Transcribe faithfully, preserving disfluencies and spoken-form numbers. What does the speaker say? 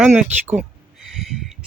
Раночку.